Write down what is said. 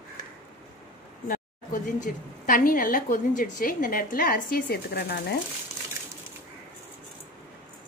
தண்ணி நல்லா கொதிஞ்சிடுச்சு. இந்த நேரத்தில் அரிசியை சேர்த்துக்கிறேன் நான்.